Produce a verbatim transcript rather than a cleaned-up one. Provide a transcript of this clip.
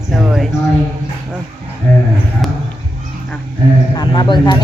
โดย น้อย เออ เออเอา อ่ะ เออ หันมาเบิ่งทาง